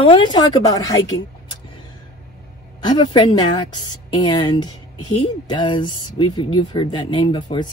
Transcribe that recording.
I want to talk about hiking. I have a friend, Max, and he does, you've heard that name before.